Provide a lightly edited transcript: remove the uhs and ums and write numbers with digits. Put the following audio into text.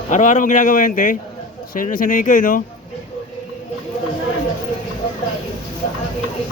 Araw-araw mo ginagawa yan, te? Sanay na sanay ko, eh, no?